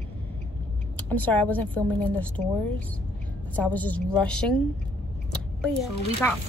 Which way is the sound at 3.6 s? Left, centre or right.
Centre.